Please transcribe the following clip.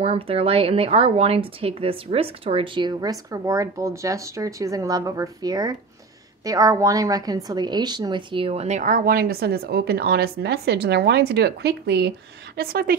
Warmth, their light, and they are wanting to take this risk towards you. Risk, reward, bold gesture, choosing love over fear. They are wanting reconciliation with you, and they are wanting to send this open, honest message, and they're wanting to do it quickly. I just feel like they